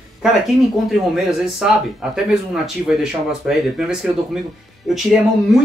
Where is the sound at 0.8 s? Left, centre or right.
Centre.